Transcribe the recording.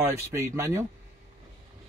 5-speed manual.